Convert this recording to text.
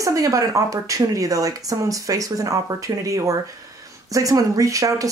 Something about an opportunity though, like someone's faced with an opportunity, or it's like someone reached out to